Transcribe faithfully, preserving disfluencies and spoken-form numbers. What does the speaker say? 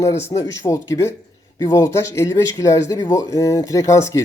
Arasında üç volt gibi bir voltaj, elli beş kilohertz'de bir vo- e, frekans geliyor.